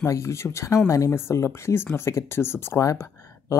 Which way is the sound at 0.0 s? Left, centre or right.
Left.